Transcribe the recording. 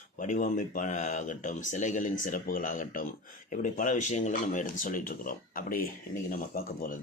வடிவமைப்பாகட்டும், சிலைகளின் சிறப்புகளாகட்டும், இப்படி பல விஷயங்களை நம்ம எடுத்து சொல்லிகிட்ருக்குறோம். அப்படி இன்றைக்கி நம்ம பார்க்க போகிறது.